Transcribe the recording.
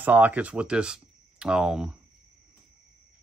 Sockets with this.